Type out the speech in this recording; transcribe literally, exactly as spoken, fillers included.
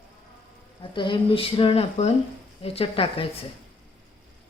आता हे मिश्रण आपण याच्यात टाकायचं आहे.